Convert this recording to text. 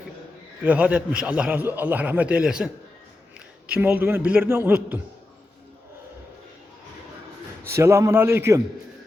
Vefat etmiş. Allah rahmet eylesin. Kim olduğunu bilirdim, unuttum. Selamun aleyküm.